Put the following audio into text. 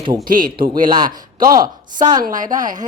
ถูกที่ถูกเวลาก็สร้างรายได้ให้